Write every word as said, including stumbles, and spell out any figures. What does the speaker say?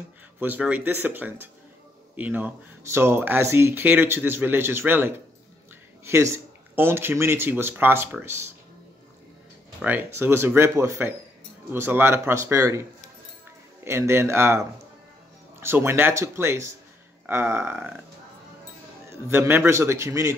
Was very disciplined, you know. So as he catered to this religious relic, his own community was prosperous, right? So it was a ripple effect. It was a lot of prosperity. And then, um, so when that took place, uh, the members of the community